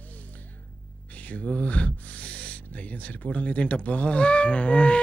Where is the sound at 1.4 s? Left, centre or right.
Left.